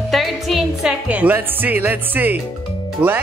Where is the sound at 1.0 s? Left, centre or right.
Centre.